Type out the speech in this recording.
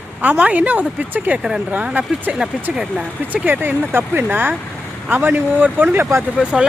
ஆமாம், என்ன வந்து பிச்சை கேட்குறேன்றான். நான் பிச்சை கேட்டேன். பிச்சை கேட்டேன் என்ன தப்பு என்ன? அவன் நீ ஒவ்வொரு பொண்ணுங்களை பார்த்து போய் சொல்ல.